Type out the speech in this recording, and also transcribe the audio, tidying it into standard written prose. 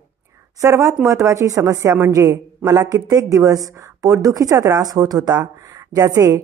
सर्वात महत्त्वाची समस्या म्हणजे मला कित्येक दिवस पोटदुखीचा त्रास होत होता, ज्याचे.